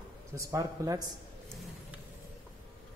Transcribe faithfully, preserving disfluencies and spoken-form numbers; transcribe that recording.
So spark plugs.